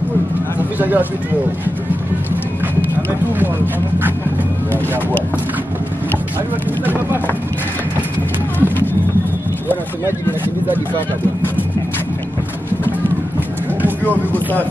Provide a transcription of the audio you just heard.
Safisha kila kitu leo. Ametumwa. Ajabu. Bwana semaji linakimbiza hadi paka bwana. Huku vyoo viko safi.